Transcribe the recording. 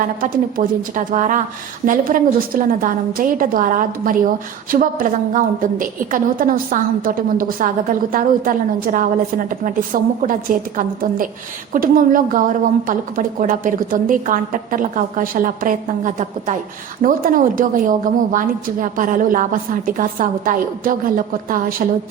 గణపతిని పూజించట ద్వారా, నలుపు రంగు దుస్తులను దానం చేయుట ద్వారా మరియు శుభప్రదంగా ఉంటుంది. ఇక నూతన ఉత్సాహంతో ముందుకు సాగగలుగుతారు. ఇతరుల నుంచి రావలసినటువంటి సొమ్ము కూడా చేతికి అందుతుంది. కుటుంబంలో గౌరవం, పలుకుబడి కూడా పెరుగుతుంది. కాంట్రాక్టర్లకు అవకాశాలు అప్రయత్నంగా దక్కుతాయి. నూతన ఉద్యోగ యోగము, వాణిజ్య వ్యాపారాలు లాభసాటిగా సాగుతాయి. ఉద్యోగాల్లో కొత్త ఆశలు.